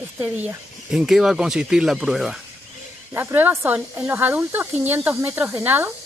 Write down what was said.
Este día. ¿En qué va a consistir la prueba? La prueba son en los adultos 500 metros de nado.